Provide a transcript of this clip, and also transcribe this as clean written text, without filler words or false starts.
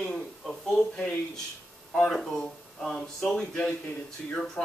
A full page article solely dedicated to your